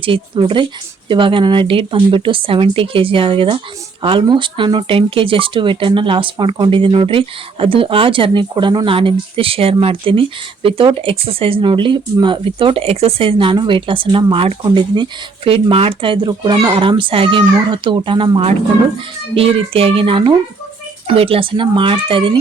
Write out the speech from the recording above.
ಇತ್ತು ನೋಡ್ರಿ. ಇವಾಗ ನನ್ನ ಡೇಟ್ ಬಂದುಬಿಟ್ಟು 70 kg ಆಗಿದೆ. ಆಲ್ಮೋಸ್ಟ್ ನಾನು 10 kg ಅಷ್ಟು ವೇಟನ್ನು ಲಾಸ್ ಮಾಡ್ಕೊಂಡಿದ್ದೀನಿ ನೋಡ್ರಿ. ಅದು ಆ ಜರ್ನಿ ಕೂಡ ನಾನು ನಿಮ್ಮ ಜೊತೆ ಶೇರ್ ಮಾಡ್ತೀನಿ. ವಿತೌಟ್ ಎಕ್ಸಸೈಸ್ ನೋಡಲಿ, ವಿತೌಟ್ ಎಕ್ಸಸೈಸ್ ನಾನು ವೆಯ್ಟ್ ಲಾಸನ್ನು ಮಾಡ್ಕೊಂಡಿದ್ದೀನಿ. ಫೀಡ್ ಮಾಡ್ತಾಯಿದ್ರು ಕೂಡ ಆರಾಮ್ಸಾಗಿ ಮೂರು ಹೊತ್ತು ಊಟನ ಮಾಡಿಕೊಂಡು ಈ ರೀತಿಯಾಗಿ ನಾನು ವೆಯ್ಟ್ ಲಾಸನ್ನು ಮಾಡ್ತಾಯಿದ್ದೀನಿ.